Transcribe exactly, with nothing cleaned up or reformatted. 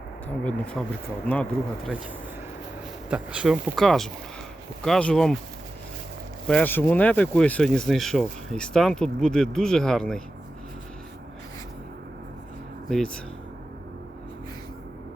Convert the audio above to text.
Там видно фабрика одна, друга, третя. Так, а що я вам покажу? Покажу вам першу монету, яку я сьогодні знайшов. І стан тут буде дуже гарний. Дивіться.